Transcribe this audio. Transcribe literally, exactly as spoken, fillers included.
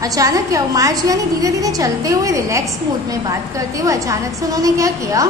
अचानक क्या, मार्च यानी धीरे धीरे चलते हुए रिलैक्स मूड में बात करते हुए अचानक से उन्होंने क्या किया?